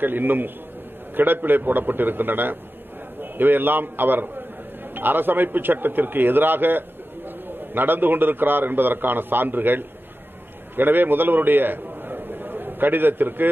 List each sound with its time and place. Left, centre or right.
0.0 s a man's voice: right